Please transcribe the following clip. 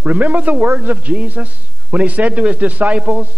Remember the words of Jesus when he said to his disciples,